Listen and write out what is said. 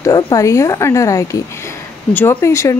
तो बारी है अंडर आई की। जो पिंक शेड।